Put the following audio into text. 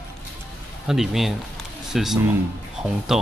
它里面是什么？红豆。